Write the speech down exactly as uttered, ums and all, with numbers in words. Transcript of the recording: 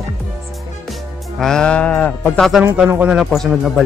Ah, pagtatanong-tanong ko na lang po, sunod na balik.